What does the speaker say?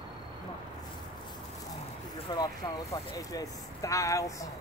Come on. Take your hood off, trying to look like AJ Styles.